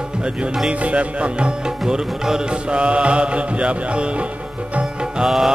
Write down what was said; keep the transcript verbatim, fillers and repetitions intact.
अजूनी सैभं गुर प्रसाद जप।